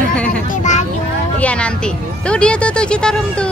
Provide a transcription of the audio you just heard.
Ganti baju. Iya nanti. Tuh dia tuh Citarum tuh.